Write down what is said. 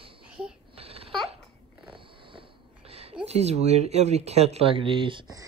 She's weird. Every cat like this.